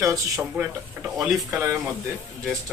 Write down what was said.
এটা হচ্ছে সম্পূর্ণ একটা অলিভ কালারের মধ্যে ড্রেসটা।